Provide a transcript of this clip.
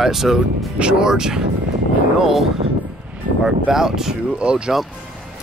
All right, so George and Noel are about to, oh, jump.